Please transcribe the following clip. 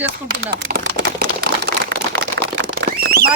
చేసుకుంటున్నారు.